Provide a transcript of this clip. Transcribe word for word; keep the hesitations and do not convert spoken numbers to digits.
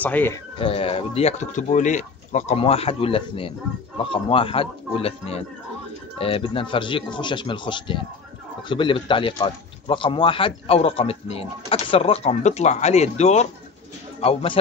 صحيح، آه بدي إياك تكتبوا لي رقم واحد ولا اثنين، رقم واحد ولا اثنين. آه بدنا نفرجيكم خشش من الخشتين. اكتب لي بالتعليقات رقم واحد أو رقم اثنين، أكثر رقم بيطلع عليه الدور أو مثلا.